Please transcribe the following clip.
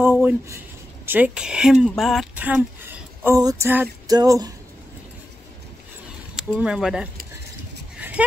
Chicken bottom out a door. Remember that.